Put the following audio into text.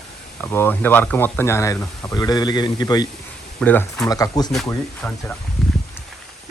അപ്പോൾ ഇതിന്റെ വർക്ക് മൊത്തം ഞാനായിരുന്നു. അപ്പോൾ ഇവിടെ ഇതിലേക്ക് എനിക്കിപ്പോൾ ഇവിടെ ഇതാ നമ്മളെ കക്കൂസിന്റെ കുഴി കാണിച്ചു തരാം.